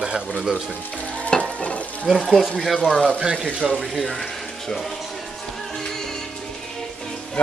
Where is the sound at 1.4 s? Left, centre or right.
Left.